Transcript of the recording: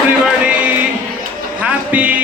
Everybody, happy.